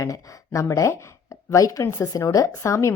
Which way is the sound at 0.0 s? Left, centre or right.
Left.